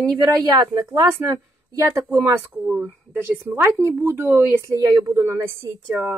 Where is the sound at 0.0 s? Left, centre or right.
Right.